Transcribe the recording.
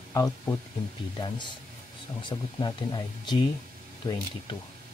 Output impedance. So, ang sagot natin ay G22.